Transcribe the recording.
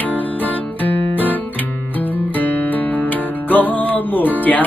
Có một chàng.